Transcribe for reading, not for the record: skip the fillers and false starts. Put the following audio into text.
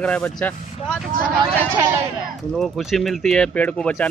लग रहा है बच्चा? बहुत अच्छा लग रहा है। तुम लोगों को खुशी मिलती है पेड़ को बचाने।